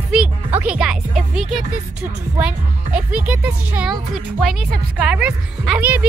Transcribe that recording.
Okay guys, if we get this to 20, if we get this channel to 20 subscribers, I'm gonna be